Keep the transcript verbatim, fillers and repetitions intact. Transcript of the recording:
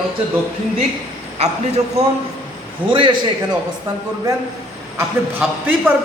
হচ্ছে দক্ষিণ দিক। আপনি যখন ভোরে এসে এখানে অবস্থান করবেন, আপনি ভাবতেই পারবেন।